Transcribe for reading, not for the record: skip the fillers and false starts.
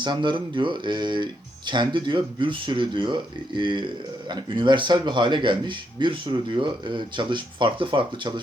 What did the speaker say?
İnsanların diyor kendi diyor bir sürü diyor yani universal bir hale gelmiş bir sürü diyor farklı farklı çalış.